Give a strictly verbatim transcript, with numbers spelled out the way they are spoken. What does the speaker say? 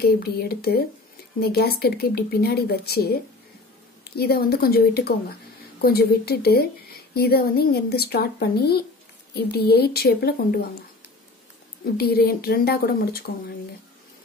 இப்படி எடுத்து இந்த கேஸ்கெட்டுக்கு இப்படி பின்னாடி வச்சு இதை வந்து கொஞ்சம் விட்டுக்கோங்க. கொஞ்சம் விட்டுட்டு இதை வந்து இங்கேருந்து ஸ்டார்ட் பண்ணி இப்படி எயிட் ஷேப்பில் கொண்டு வாங்க. இப்படி ரெண்டாக கூட முடிச்சுக்கோங்க நீங்கள்.